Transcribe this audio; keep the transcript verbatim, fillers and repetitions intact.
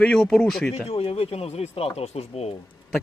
Ви його порушуєте. Так відео я витягнув з реєстратора службового. Так.